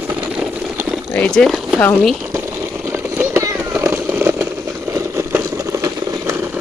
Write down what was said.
এই যে ফাউমি।